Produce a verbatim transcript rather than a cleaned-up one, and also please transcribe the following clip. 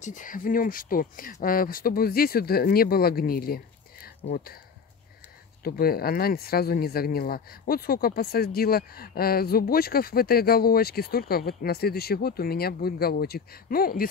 В нем что? Чтобы здесь вот не было гнили. Вот. Чтобы она сразу не загнила. Вот сколько посадила зубочков в этой головочке, столько вот на следующий год у меня будет головочек. Ну,